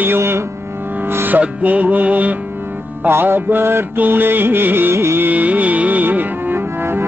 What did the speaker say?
சத்குருவும் அவர் துணை.